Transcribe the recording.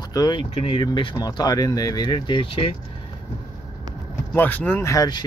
Günü 25 manata arendaya verir. Deyir ki, maşının hər şeyi.